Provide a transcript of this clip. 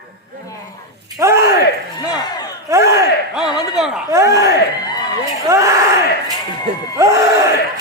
ஏய்! என்ன? ஏய்! வந்து போங்க. ஏய்! ஏய்! ஏய்!